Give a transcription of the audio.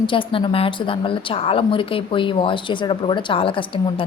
చేస్తున్నాను మ్యాట్స్, దానివల్ల చాలా మురికైపోయి వాష్ చేసేటప్పుడు కూడా చాలా కష్టంగా ఉంటుంది.